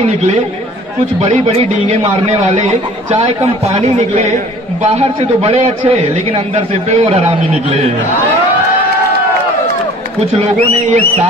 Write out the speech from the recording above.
निकले, कुछ बड़ी बड़ी डींगे मारने वाले चाय कम पानी निकले, बाहर से तो बड़े अच्छे लेकिन अंदर से प्योर हरामी निकले। कुछ लोगों ने ये।